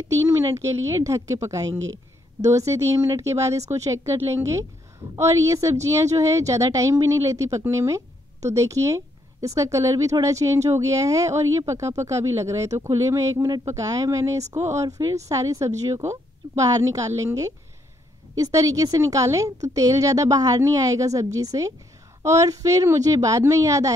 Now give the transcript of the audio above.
3 minute के लिए ढक के पकाएंगे। 2 से 3 मिनट के बाद इसको चेक कर लेंगे। और ये सब्जियां जो है ज़्यादा टाइम भी नहीं लेती पकने में। तो देखिए इसका कलर भी थोड़ा चेंज हो गया है और ये पका पका भी लग रहा है। तो खुले में 1 मिनट पकाया है मैंने इसको और फिर सारी सब्जियों को बाहर निकाल लेंगे। इस तरीके से निकालें तो तेल ज़्यादा बाहर नहीं आएगा सब्जी से। और फिर मुझे बाद में याद आया।